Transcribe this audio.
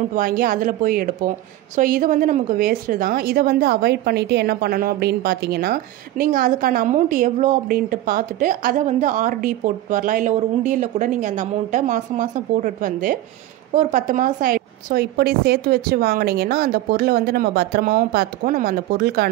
வாங்கி அதில் போய் எடுப்போம். ஸோ இது வந்து நமக்கு வேஸ்ட்டு தான். இதை வந்து அவாய்ட் பண்ணிவிட்டு என்ன பண்ணணும் அப்படின்னு பார்த்தீங்கன்னா, நீங்கள் அதுக்கான அமௌண்ட் எவ்வளோ அப்படின்ட்டு பார்த்துட்டு அதை வந்து ஆர்டி போட்டு வரலாம். இல்லை ஒரு உண்டியலில் கூட நீங்கள் அந்த அமௌண்ட்டை மாதம் மாதம் போட்டுட்டு வந்து ஒரு 10 மாதம் ஆகி. ஸோ இப்படி சேர்த்து வச்சு வாங்கினீங்கன்னா அந்த பொருளை வந்து நம்ம பத்திரமாவும் பார்த்துக்குவோம். நம்ம அந்த பொருளுக்கான.